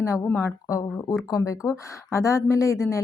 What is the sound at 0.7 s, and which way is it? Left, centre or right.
Speech, left.